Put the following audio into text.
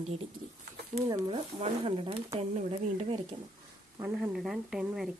Degree. ഇനി നമ്മൾ 110 ഇവിടെ വീണ്ടും വരയ്ക്കുന്നു. 110 വരയ്ക്കും.